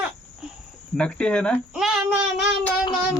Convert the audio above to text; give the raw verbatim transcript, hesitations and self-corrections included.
नकटी है ना? ना ना ना ना ना.